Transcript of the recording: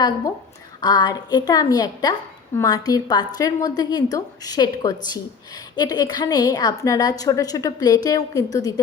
রাখবো। আর এটা আমি একটা মাটির পাত্রের মধ্যে কিন্তু সেট করছি। এটা এখানে আপনারা ছোট ছোট প্লেটেও কিন্তু দিতে।